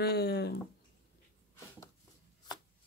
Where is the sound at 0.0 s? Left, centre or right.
Left.